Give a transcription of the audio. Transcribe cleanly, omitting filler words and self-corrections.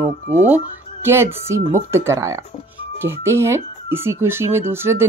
को कैद से मुक्त कराया। कहते हैं इसी खुशी में दूसरे दिन।